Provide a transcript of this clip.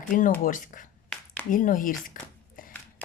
Вільногорськ. Вільногірськ.